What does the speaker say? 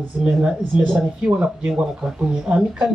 Zimesanifiwa na kujengwa na kampuni ya Amikan.